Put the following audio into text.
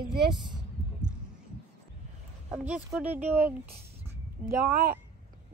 This, I'm just going to do a knot.